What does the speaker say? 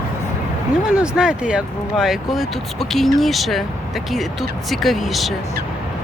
Ну, воно, знаєте, як буває, коли тут спокійніше, так і тут цікавіше.